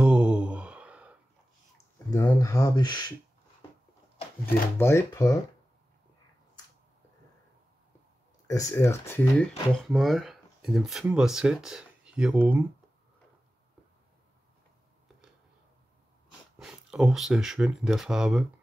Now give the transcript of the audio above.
So, dann habe ich den Viper SRT nochmal in dem 5er Set hier oben. Auch sehr schön in der Farbe.